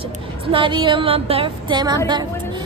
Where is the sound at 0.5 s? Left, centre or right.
Centre.